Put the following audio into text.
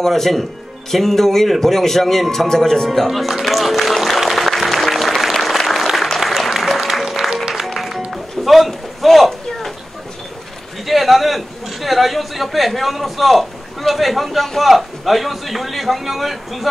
하신 김동일 보령시장님 참석하셨습니다. 선서! 이제 나는 국제 라이온스 협회 회원으로서 클럽의 현장과 라이온스 윤리 강령을 준수.